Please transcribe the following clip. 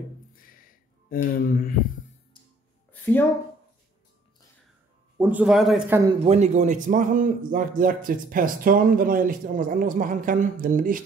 4 und so weiter. Jetzt kann Wendigo nichts machen. Sagt jetzt Pass Turn, wenn er ja nicht irgendwas anderes machen kann. Dann bin ich